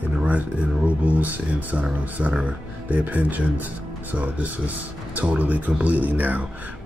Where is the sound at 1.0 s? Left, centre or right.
Right.